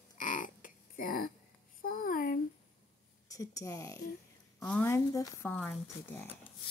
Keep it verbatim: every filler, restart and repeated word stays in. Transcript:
At the farm. Today. On the farm today.